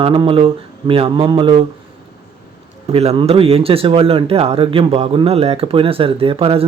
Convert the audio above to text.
నానమ్మలు, మీ అమ్మమ్మలు వీళ్ళందరూ ఏం చేసేవాళ్ళు అంటే ఆరోగ్యం బాగున్నా లేకపోయినా సరే దీపారాధన.